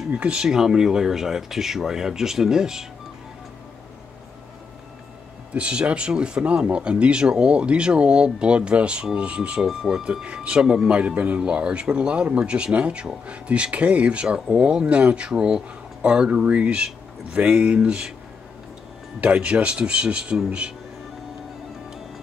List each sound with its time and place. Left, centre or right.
0.1 s speech: right
5.5 s speech: right
9.6 s speech: centre
10.2 s speech: right
19.2 s speech: right